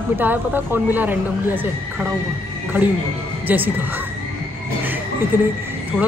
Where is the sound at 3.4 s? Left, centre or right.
Centre.